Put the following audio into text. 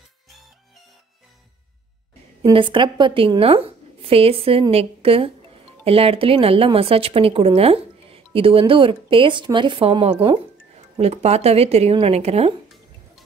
இந்த ஸ்க்ரப் பார்த்திங்கன்னா phase, neck எல்லா இடத்துலையும் நல்லா மசாஜ் பண்ணி கொடுங்க. இது வந்து ஒரு பேஸ்ட் மாதிரி ஃபார்ம் ஆகும். உங்களுக்கு பார்த்தாவே தெரியும்னு நினைக்கிறேன்.